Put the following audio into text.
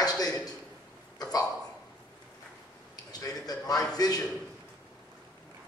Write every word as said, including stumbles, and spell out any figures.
I stated the following. I stated that my vision